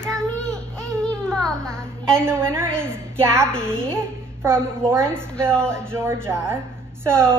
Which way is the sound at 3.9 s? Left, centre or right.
Centre.